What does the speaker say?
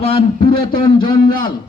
পুরাতন জঞ্জাল।